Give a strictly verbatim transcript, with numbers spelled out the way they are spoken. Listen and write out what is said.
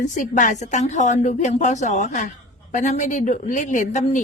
สิบบาทสตังค์ทอนดูเพียงพศค่ะป้านาไม่ได้ดูเล่นเหรียญตำหนิ